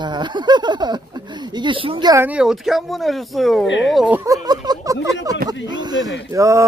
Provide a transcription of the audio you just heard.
이게 쉬운 게 아니에요. 어떻게 한 번에 하셨어요? 야.